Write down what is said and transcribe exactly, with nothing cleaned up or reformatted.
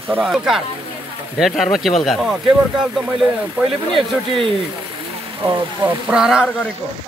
तर car भेटघाटमा cable car. Cable car त मैले पहिले पनि एकचोटि प्रहार गरेको।